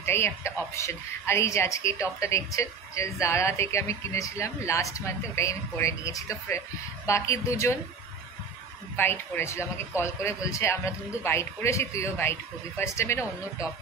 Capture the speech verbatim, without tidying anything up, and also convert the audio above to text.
এটাই একটা অপশন। আর এই যে আজকে এই টপটা দেখছেন, যে জারা থেকে আমি কিনেছিলাম লাস্ট মান্থে, ওটাই আমি পরে নিয়েছি। তো বাকি দুজন হোয়াইট পরেছিল, আমাকে কল করে বলছে আমরা কিন্তু হোয়াইট পরেছি, তুইও হোয়াইট পরবি। ফার্স্ট টাইম এটা অন্য টপ।